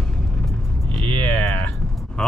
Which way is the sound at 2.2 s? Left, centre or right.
Centre.